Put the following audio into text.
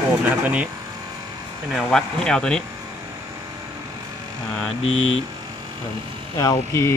โอห์มนะครับตัวนี้ เป็นแนววัดที่ L ตัวนี้D LP.